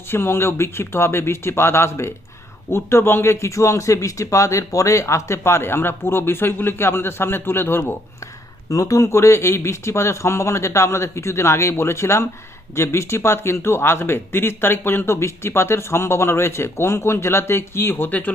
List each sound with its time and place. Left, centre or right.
0.1 s speech: left
8.7 s speech: left
18.1 s speech: left